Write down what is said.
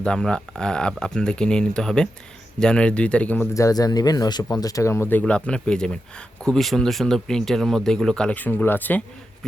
আমরা আপনাদেরকে নিয়ে নিতে হবে। জানুয়ারি 2 তারিখের মধ্যে যারা যারা নেবেন 950 টাকার মধ্যে এগুলো আপনারা পেয়ে যাবেন। খুবই সুন্দর সুন্দর প্রিন্টের মধ্যে এগুলো কালেকশনগুলো আছে।